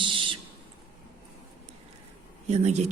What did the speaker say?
Yana.